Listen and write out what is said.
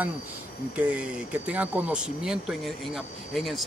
Que tengan conocimiento en